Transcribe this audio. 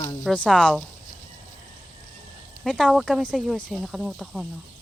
Rosal. May tawag kami sa yours eh. Nakalimutan ko, no?